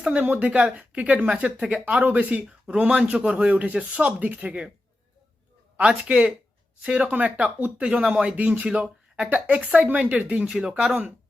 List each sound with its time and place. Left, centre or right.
0.2 s speech: right
5.7 s speech: centre